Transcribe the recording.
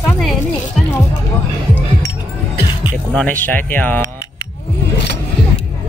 Thì cũng nó lấy sai theo.